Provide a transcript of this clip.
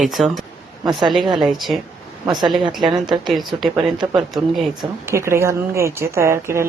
घ्यायचं, मसाले घालायचे. मसाले घातल्यानंतर तेल सुटेपर्यंत परतून घ्यायचं. खेकडे घालून घ्यायचे. तयार केलेले.